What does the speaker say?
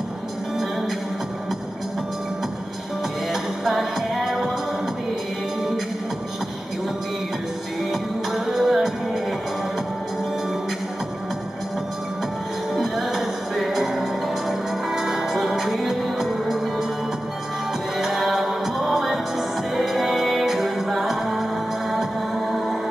And if I had one wish, it would be to see you again. Nothing's fair when we lose without a moment to say goodbye.